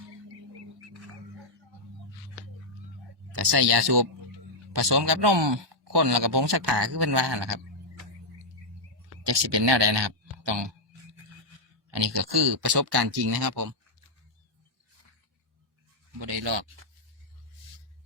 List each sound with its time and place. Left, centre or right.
3.3 s speech: right
9.2 s speech: right
11.9 s speech: right
16.2 s speech: right